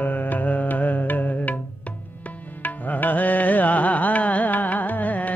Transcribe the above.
(no speech)